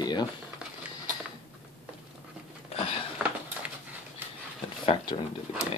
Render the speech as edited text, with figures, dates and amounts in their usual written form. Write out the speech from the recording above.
Here and factor into the game.